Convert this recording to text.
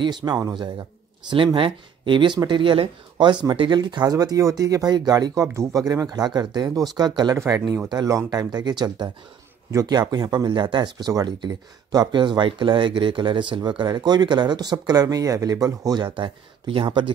इसमें ऑन हो जाएगा। स्लिम है, ABS material है और इस मटेरियल की खास बात ये होती है कि भाई गाड़ी को आप धूप वगैरह में खड़ा करते हैं तो उसका कलर फेड नहीं होता है, लॉन्ग टाइम तक ये चलता है, जो कि आपको यहाँ पर मिल जाता है एस्प्रेसो गाड़ी के लिए। तो आपके पास वाइट कलर है, ग्रे कलर है, सिल्वर कलर है, कोई भी कलर है तो सब कलर में ये अवेलेबल हो जाता है। तो यहाँ पर।